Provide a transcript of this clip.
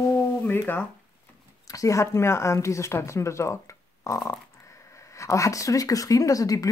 Mega. Sie hat mir diese Stanzen besorgt. Oh. Aber hattest du nicht geschrieben, dass sie die